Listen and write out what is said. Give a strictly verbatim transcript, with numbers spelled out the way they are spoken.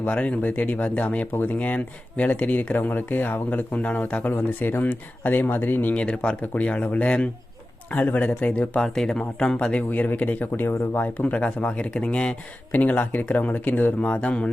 வரன் என்பது தேடி வந்து அமைய போகுதுங்க. வேலை தேடி இருக்கிறவங்களுக்கு அவங்களுக்கு உண்டான ஒரு தகவல் வந்து சேரும். அதே மாதிரி நீங்கள் எதிர்பார்க்கக்கூடிய அளவில் அலுவலகத்தில் எதிர்பார்த்த இடமாற்றம், பதவி உயர்வு கிடைக்கக்கூடிய ஒரு வாய்ப்பும் பிரகாசமாக இருக்குதுங்க. பெண்களாக இருக்கிறவங்களுக்கு இந்த ஒரு மாதம்.